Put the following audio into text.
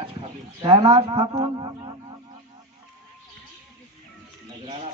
Shahnaz Khatoon.